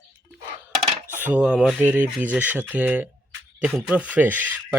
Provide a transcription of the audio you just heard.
So আমাদের এই বীজের সাথে দেখুন পুরো ফ্রেশ।